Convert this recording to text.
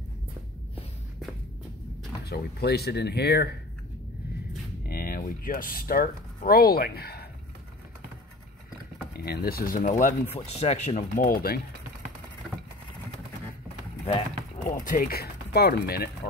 So we place it in here and we just start rolling. And this is an 11-foot section of molding that will take about a minute.